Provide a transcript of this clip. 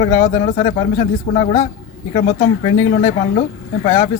రావద్దన్నాడు. సరే పర్మిషన్ తీసుకున్నా కూడా ఇక్కడ మొత్తం పెండింగ్లు ఉన్నాయి పనులు. మేము పై ఆఫీస్.